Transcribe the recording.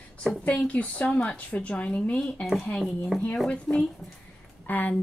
So thank you so much for joining me and hanging in here with me. And